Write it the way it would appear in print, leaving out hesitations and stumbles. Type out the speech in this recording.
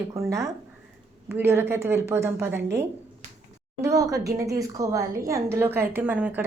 లేకుండా వీడియోలోకి అయితే వెళ్ళిపోదాం పదండి. ముందుగా ఒక గిన్నె తీసుకోవాలి. అందులోకి అయితే మనం ఇక్కడ